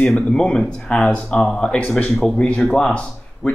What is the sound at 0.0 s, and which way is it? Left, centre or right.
Speech, centre.